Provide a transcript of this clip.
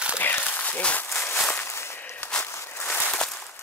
Damn.